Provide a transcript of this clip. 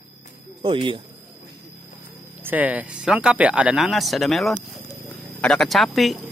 Oh iya. Ses, lengkap ya, ada nanas, ada melon, ada kecapi.